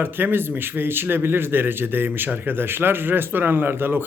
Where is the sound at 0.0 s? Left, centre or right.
Right.